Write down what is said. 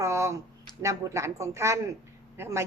รองนำบุตรหลานของท่านนะมา